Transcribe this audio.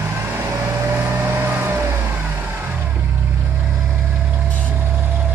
(no speech)